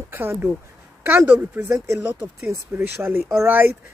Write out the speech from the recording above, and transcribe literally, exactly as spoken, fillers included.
Candle. Candle represent a lot of things spiritually, all right?